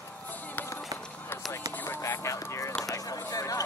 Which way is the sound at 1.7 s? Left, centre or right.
Left.